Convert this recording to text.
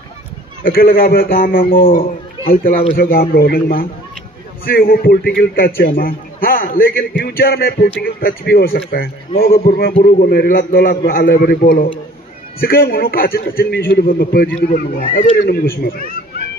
Eke lega be gam ngo aitala be so gam roneng ma. Si wo political touch ma. हाँ, लेकिन future में political touch भी हो सकता है। Ngo ke burme buru go me rilak dolak ba ale beri bolo. Sike ngunu kachin tachin minsu de ba mapaji de ba mangla. Eberi num gusma.